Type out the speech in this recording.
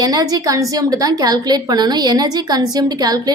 Energy consumed தான் calculate பண்ணணும். Energy consumed calculate.